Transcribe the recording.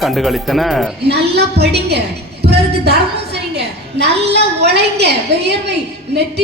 கண்டுகளித்தனர். நல்லா படிங்க, பிறருக்கு தர்மம் செய்யுங்க, நல்லா உழைங்க, வியர்வை நெற்றி.